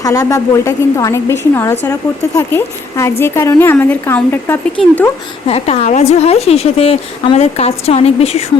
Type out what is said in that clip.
থালা বা বোলটা কিন্তু অনেক বেশি নড়াচড়া করতে থাকে, আর যে কারণে আমাদের কাউন্টার টপে কিন্তু একটা আওয়াজও হয়, সেই সাথে আমাদের কাজটা অনেক বেশি।